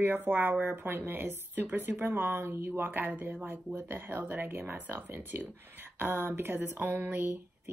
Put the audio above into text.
3 or 4 hour appointment. It's super, super long. You walk out of there like, what the hell did I get myself into? Because it's only the